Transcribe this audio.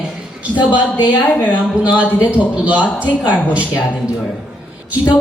Kitaba değer veren bu nadide topluluğa tekrar hoş geldin diyorum. Kitap.